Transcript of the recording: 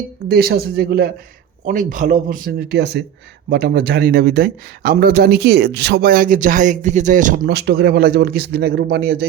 দেশ আছে যেগুলো অনেক ভালো অপরচুনিটি আছে, বাট আমরা জানি না বিদায়। আমরা জানি কি সবাই আগে যায় একদিকে যায় সব নষ্ট করে ফেলায়। যেমন কিছুদিন আগে রোমানিয়া যাই।